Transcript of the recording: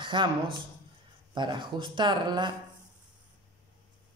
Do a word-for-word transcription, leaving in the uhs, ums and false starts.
Bajamos para ajustarla.